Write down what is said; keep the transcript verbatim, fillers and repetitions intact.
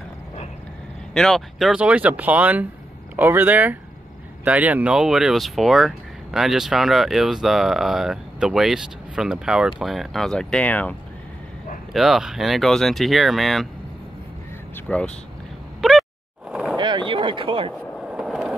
You know, there was always a pond over there that I didn't know what it was for, and I just found out it was the uh, the waste from the power plant. I was like, damn. Ugh, and it goes into here, man. It's gross. Yeah, you record.